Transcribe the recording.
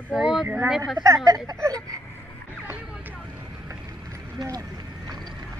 बहुत बंदे फंसने वाले।